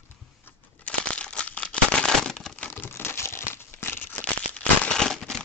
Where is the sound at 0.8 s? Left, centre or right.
Centre.